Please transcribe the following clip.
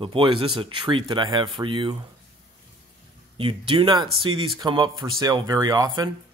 But boy, is this a treat that I have for you. You do not see these come up for sale very often.